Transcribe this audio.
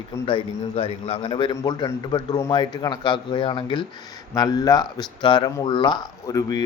ഡൈനിങ്ങും കാര്യങ്ങളും. അങ്ങനെ വരുമ്പോൾ രണ്ട് ബെഡ്റൂമായിട്ട് കണക്കാക്കുകയാണെങ്കിൽ നല്ല വിസ്താരമുള്ള ഒരു വീട്.